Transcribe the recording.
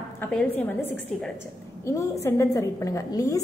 அப்போ எல்சிஎம் வந்து 60 கிடச்சி. இனி சென்டென்ஸை ரீட் பண்ணுங்க. லீஸ்ட்.